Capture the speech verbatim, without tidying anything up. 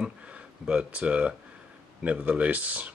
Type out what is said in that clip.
but uh, nevertheless.